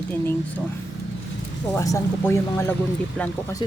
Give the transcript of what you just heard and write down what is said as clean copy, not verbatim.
Gardening. So, bawasan ko po yung mga lagundi plant ko kasi.